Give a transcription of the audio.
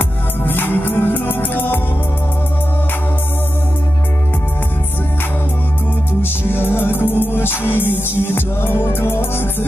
Vì cô lu có cô tu xia cô chỉ chỉ trao có.